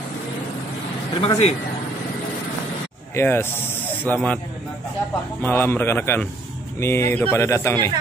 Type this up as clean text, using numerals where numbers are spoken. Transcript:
Terima kasih. Yes, selamat malam rekan-rekan. Ini udah pada datang nih.